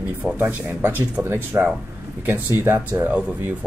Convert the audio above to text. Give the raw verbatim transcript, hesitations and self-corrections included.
Before tax and budget for the next round. You can see that uh, overview.